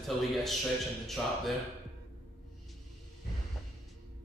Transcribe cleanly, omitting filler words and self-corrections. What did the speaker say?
Until we get a stretch in the trap there.